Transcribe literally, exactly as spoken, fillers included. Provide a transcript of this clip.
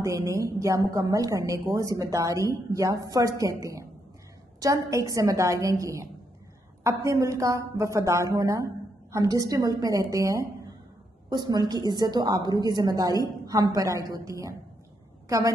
देने या मुकम्मल करने को ज़िम्मेदारी या फ़र्ज़ कहते हैं। चंद एक ज़िम्मेदारियाँ ये हैं। अपने मुल्क का वफ़ादार होना। हम जिस भी मुल्क में रहते हैं, उस मुल्क की इज़्ज़त और आबरू की ज़िम्मेदारी हम पर आयद होती है। कवानीन।